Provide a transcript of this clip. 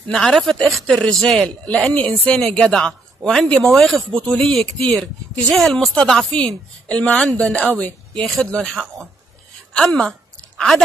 انعرفت أخت الرجال لأني إنسانة جدعة وعندي مواقف بطولية كتير تجاه المستضعفين اللي ما عندهم قوي ياخد لهم حقهم. أما عدم.